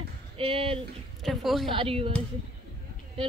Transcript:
El Refugio. Rosario iba a decir. El